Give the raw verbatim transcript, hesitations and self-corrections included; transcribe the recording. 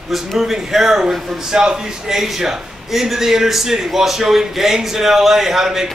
Was moving heroin from Southeast Asia into the inner city while showing gangs in L A how to make